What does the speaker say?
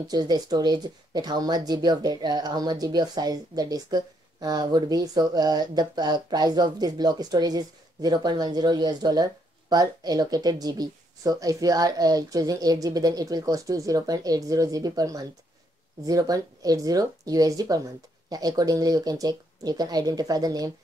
Choose the storage, that how much GB of data, how much GB of size the disk would be. So the price of this block storage is 0.10 US dollar per allocated GB. So if you are choosing 8 GB, then it will cost you 0.80 GB per month, 0.80 USD per month. Yeah, accordingly you can check, you can identify the name.